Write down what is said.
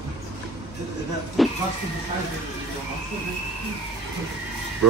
Bro.